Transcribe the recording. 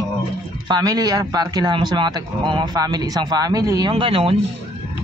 Family, para kilala mo sa mga family, isang family, yung ganun.